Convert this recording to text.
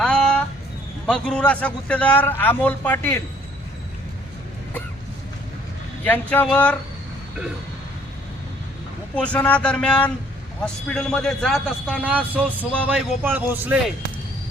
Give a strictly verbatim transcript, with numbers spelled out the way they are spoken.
हा मगरूर असा गुत्तेदार अमोल पाटील यांच्यावर उपोषणादरम्यान हॉस्पिटलमध्ये जात असताना सौ सुभाबाई गोपाळ भोसले.